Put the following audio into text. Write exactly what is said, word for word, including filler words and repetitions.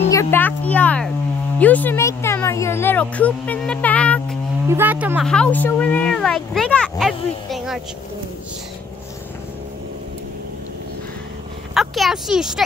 In your backyard. You should make them your little coop in the back. You got them a house over there. Like, they got everything, our chickens. Okay, I'll see you straight.